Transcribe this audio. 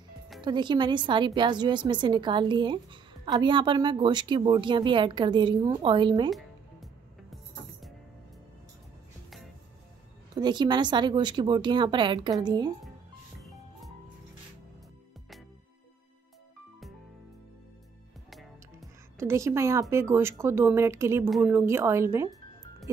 तो देखिए मैंने सारी प्याज जो है इसमें से निकाल ली है। अब यहाँ पर मैं गोश्त की बोटियाँ भी ऐड कर दे रही हूँ ऑयल में। तो देखिए मैंने सारी गोश्त की बोटियाँ यहाँ पर ऐड कर दी हैं। तो देखिए मैं यहाँ पे गोश्त को 2 मिनट के लिए भून लूँगी ऑयल में।